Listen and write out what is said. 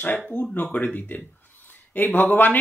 পূর্ণ করে দিতেন। এই ভগবানের।